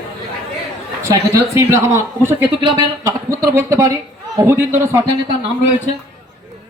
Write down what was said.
জসিম রহমান অবশ্য কেতুগ্রামের রাজপুত্র বলতে পারি, বহুদিন ধরে শটানে তার নাম রয়েছে।